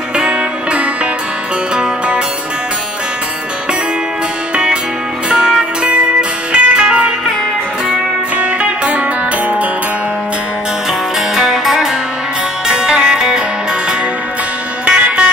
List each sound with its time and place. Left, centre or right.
0.1 s music: right
5.3 s music: centre
8.4 s music: right
11.3 s music: centre
14.9 s a sound: right